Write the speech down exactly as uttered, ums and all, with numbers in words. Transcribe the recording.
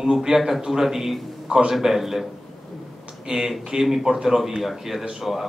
Un'ubriacatura di cose belle e che mi porterò via, che adesso.